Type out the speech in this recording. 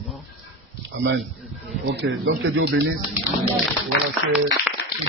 Amen. Ok, donc que Dieu bénisse. Voilà, c'est.